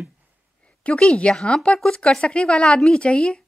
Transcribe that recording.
क्योंकि यहाँ पर कुछ कर सकने वाला आदमी ही चाहिए।